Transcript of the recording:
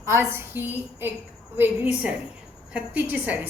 आज ही एक वेगळी साडी, हत्तीची साडी.